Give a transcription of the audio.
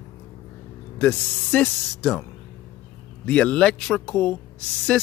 The system, the electrical system.